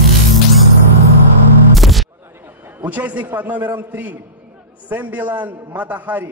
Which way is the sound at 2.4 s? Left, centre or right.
Right.